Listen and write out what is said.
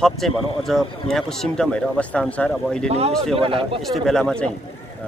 थप चाहिँ भनौँ अझ यहाँको सिम्टम हेरेर अवस्थाअनुसार अब अहिले नै यस्तै बेलामा चाहिँ।